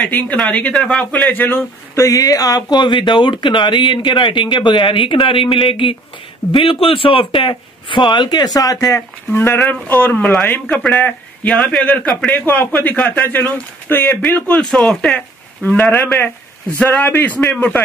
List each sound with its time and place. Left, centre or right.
0.0 s speech: centre
2.0 s speech: left